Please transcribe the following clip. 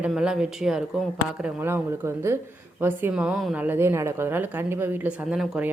இடமெல்லாம் வெற்றியாக இருக்கும். அவங்க பார்க்குறவங்களாம் அவங்களுக்கு வந்து வசியமாகவும் அவங்க நல்லதே நடக்கும். அதனால் கண்டிப்பாக வீட்டில் சந்தனம் குறைய.